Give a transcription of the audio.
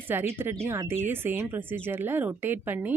சரி த்ரெட்டையும் அதே same ப்ரொசீஜரில் rotate பண்ணி.